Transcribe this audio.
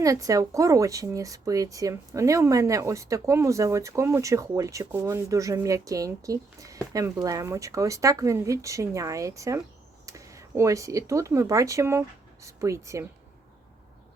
Це вкорочені спиці. Вони у мене ось в такому заводському чехольчику, вони дуже м'якенький, емблемочка. Ось так він відчиняється. Ось, і тут ми бачимо спиці.